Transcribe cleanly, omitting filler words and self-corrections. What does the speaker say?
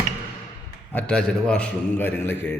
Attached വാഷ്റൂമും കാര്യങ്ങളൊക്കെ ആയിട്ട്.